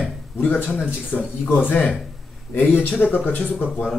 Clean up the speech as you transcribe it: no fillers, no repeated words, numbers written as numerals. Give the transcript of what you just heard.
우리가 찾는 직선 이것에 A의 최대값과 최소값 구하라.